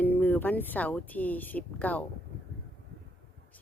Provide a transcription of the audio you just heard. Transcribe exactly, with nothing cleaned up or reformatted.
เป็นมื้อวันเสาร์ที่สิบเก้า